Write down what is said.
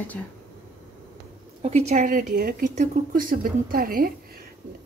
Okey, cara dia, kita kukus sebentar ya.